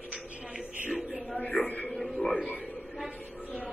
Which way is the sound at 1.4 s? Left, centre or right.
Left.